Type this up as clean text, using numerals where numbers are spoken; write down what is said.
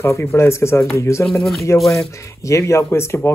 काफ़ी बड़ा इसके साथ ये यूज़र मैनुअल दिया हुआ है, ये भी आपको इसके बॉक्स।